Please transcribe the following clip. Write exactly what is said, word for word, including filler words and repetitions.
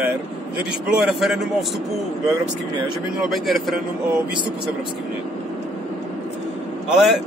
Že když bylo referendum o vstupu do Evropské unie, že by mělo být i referendum o výstupu z Evropské unie. Ale